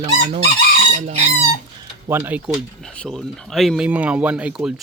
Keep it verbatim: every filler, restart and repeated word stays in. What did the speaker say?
Walang ano, walang one eye cold. So ay may mga one eye cold.